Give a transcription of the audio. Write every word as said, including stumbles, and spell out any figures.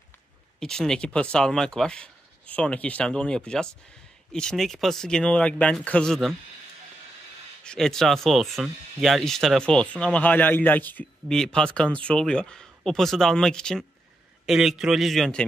İçindeki pası almak var. Sonraki işlemde onu yapacağız. İçindeki pası genel olarak ben kazıdım. Şu etrafı olsun, diğer iç tarafı olsun ama hala illaki bir pas kalıntısı oluyor. O pası da almak için elektroliz yöntemi.